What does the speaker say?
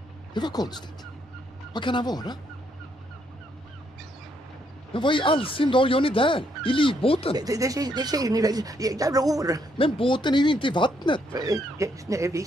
Det var konstigt. Vad kan han vara? Men vad i all sin dar gör ni där? I livbåten? Det ser ni väl. Jag ror. Men båten är ju inte i vattnet. Nej, visst.